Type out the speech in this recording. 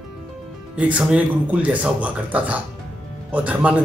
एक समय गुरुकुल जैसा हुआ करता था और धर्मानंद।